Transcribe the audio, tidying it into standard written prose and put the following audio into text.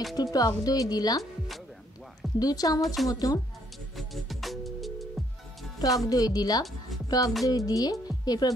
একটু টক দই দিলাম, 2 চামচ মতন টক দই দিলাম। টক দই দিয়ে এরপর